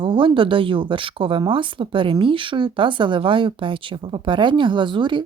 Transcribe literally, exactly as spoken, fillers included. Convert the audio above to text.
Вогонь додаю вершкове масло, перемішую та заливаю печиво. Попередньо глазурі.